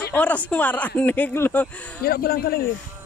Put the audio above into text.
Ora suarane iku lho. Nyelok kolang-kaling ya.